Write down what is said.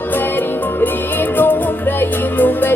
Рідну Україну.